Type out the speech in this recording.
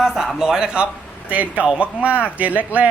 300 นะครับ gen เก่ามากๆ gen แรกๆ